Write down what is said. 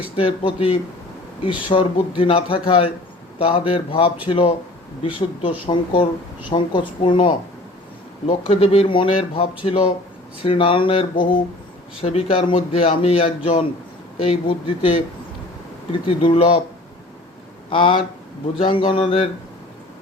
কৃষ্ণের প্রতি ঈশ্বর বুদ্ধি না থাকায় তাহাদের ভাব ছিল বিশুদ্ধ সংকোচপূর্ণ। লক্ষ্মীদেবীর মনের ভাব ছিল শ্রীনারায়ণের বহু সেবিকার মধ্যে আমি একজন, এই বুদ্ধিতে প্রীতি দুর্লভ। আর ব্রজাঙ্গনের।